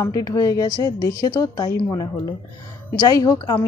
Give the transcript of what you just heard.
Complete হয়ে গেছে, দেখে তো তাই মনে হলো। যাই হোক, আমি।